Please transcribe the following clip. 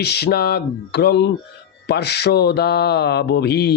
কৃষ্ণাগ্রং পার্শ্বদাবভি।